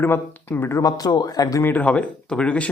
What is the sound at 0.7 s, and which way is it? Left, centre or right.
Speech, left.